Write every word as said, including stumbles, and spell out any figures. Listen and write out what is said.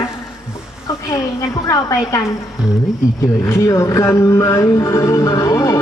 โอเค งั้นพวกเราไปกัน เฮ้ยอีเจย เที่ยวกันไหม